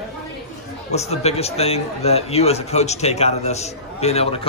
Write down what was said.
What's the biggest thing that you as a coach take out of this, being able to coach?